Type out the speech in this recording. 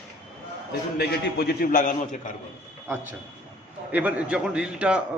দেখুন, negative positive লাগানো আছে কার্বন। আচ্ছা, এবার যখন রিলটা